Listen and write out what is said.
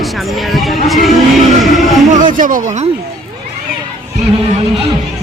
সামনে আরো যাচ্ছে। তোমার কাছে বাবা, হ্যাঁ।